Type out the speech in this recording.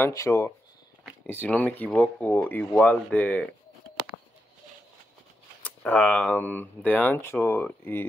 Ancho, y si no me equivoco, igual de ancho y